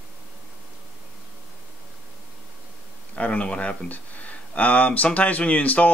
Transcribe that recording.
I don't know what happened. Sometimes when you install